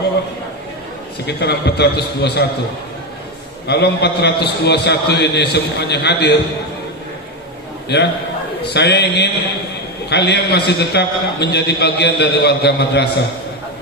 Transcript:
Sekitar 421. Kalau 421 ini semuanya hadir, ya, saya ingin kalian masih tetap menjadi bagian dari warga madrasah.